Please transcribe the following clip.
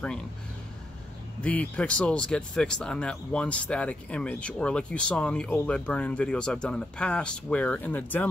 The pixels get fixed on that one static image, or like you saw in the OLED burn-in videos I've done in the past, where in the demo